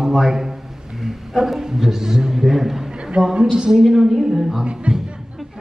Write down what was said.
I'm like, Okay. I'm just zoomed in. Well, I'm just leaning on you then. I'm.